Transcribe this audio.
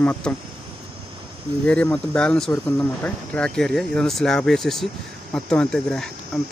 మొత్తం ఈ ఏరియా మొత్తం బ్యాలెన్స్ వరకు ఉందన్నమాట. ట్రాక్ ఏరియా ఇదంతా స్లాబ్ వేసేసి మొత్తం అంతే.